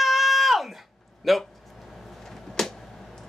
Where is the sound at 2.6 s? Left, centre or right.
Centre.